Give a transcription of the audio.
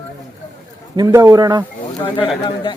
ನಿಮ್ಮದೇ ಊರಣ್ಣ?